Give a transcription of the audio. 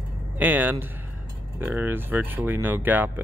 And there is virtually no gap